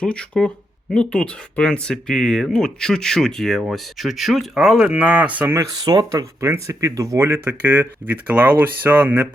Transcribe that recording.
Штучку. Ну тут, в принципі, ну, чуть-чуть є ось. Чуть-чуть, але на самих сотах, в принципі, доволі таки відклалося.